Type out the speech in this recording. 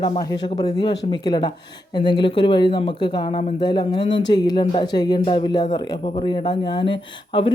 മഹേഷൊക്കെ പറയും, നീ വിഷമിക്കില്ലടാ, എന്തെങ്കിലുമൊക്കെ ഒരു വഴി നമുക്ക് കാണാം, എന്തായാലും അങ്ങനെയൊന്നും ചെയ്യണ്ടാവില്ല എന്ന് പറയും. അപ്പോൾ പറയും, എടാ ഞാൻ അവർ.